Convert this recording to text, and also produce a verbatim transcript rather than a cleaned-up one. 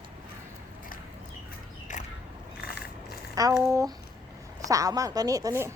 เอา สาวมั่งตัวนี้ตัวนี้